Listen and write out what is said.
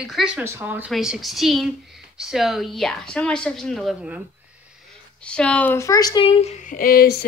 Christmas haul 2016. So yeah, some of my stuff is in the living room. So first thing is